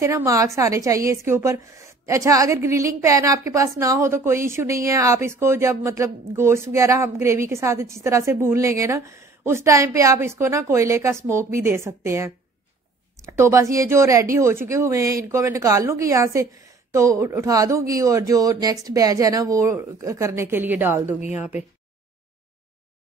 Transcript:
ना मार्क्स आने चाहिए इसके ऊपर। अच्छा, अगर ग्रिलिंग पैन आपके पास ना हो तो कोई इशू नहीं है, आप इसको जब मतलब गोश्त वगैरह हम ग्रेवी के साथ अच्छी तरह से भून लेंगे ना, उस टाइम पे आप इसको ना कोयले का स्मोक भी दे सकते हैं। तो बस ये जो रेडी हो चुके हुए हैं इनको मैं निकाल लूंगी यहाँ से, तो उठा दूंगी और जो नेक्स्ट बैच है ना वो करने के लिए डाल दूंगी यहाँ पे।